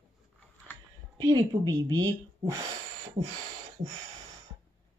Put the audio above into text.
Piripu bibi, uff, uff, uff.